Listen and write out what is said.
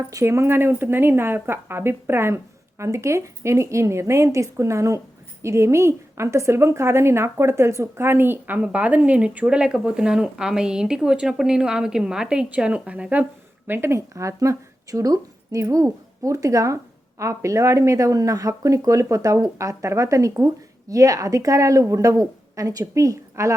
క్షేమంగానే ఉంటుందని నా యొక్క అభిప్రాయం. అందుకే నేను ఈ నిర్ణయం తీసుకున్నాను. ఇదేమీ అంత సులభం కాదని నాకు కూడా తెలుసు. కానీ ఆమె బాధను నేను చూడలేకపోతున్నాను. ఆమె ఈ ఇంటికి వచ్చినప్పుడు నేను ఆమెకి మాట ఇచ్చాను అనగా వెంటనే ఆత్మ, చూడు, నీవు పూర్తిగా ఆ పిల్లవాడి మీద ఉన్న హక్కుని కోల్పోతావు. ఆ తర్వాత నీకు ఏ అధికారాలు ఉండవు అని చెప్పి అలా.